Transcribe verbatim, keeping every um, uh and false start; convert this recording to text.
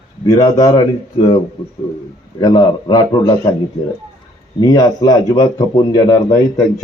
बिरादार आणि अ, याला राठोडला सांगितलेलं आहे. मी असला अजिबात खपवून घेणार नाही त्यांच्या.